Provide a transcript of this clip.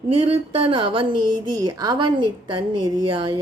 நிறுத்தன் அவன் நீதி அவன் நித்தன் நெறியாய.